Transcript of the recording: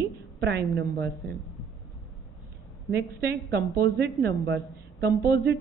Prime numbers हैं। Next है composite numbers. Composite